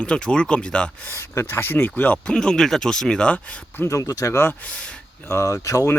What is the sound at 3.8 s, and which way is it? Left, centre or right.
Speech, left.